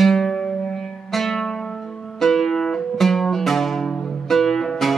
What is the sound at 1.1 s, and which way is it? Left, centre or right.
Music, centre.